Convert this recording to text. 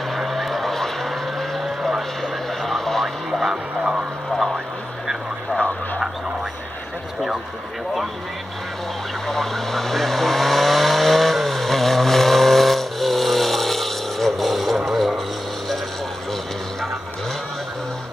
Unlikely rally car at the time. Beautiful looking car, but perhaps not ideal in his job.